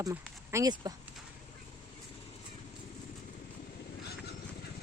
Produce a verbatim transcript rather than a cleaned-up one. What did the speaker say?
ಅಮ್ಮ, ಹಂಗೆ ಬಾ.